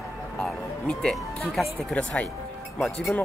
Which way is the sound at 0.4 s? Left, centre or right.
Centre.